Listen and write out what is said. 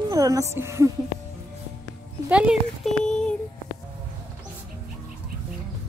Meron na si Valentin.